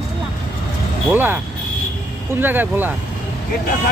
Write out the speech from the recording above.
ভোলা? কোন জায়গায় ভোলা?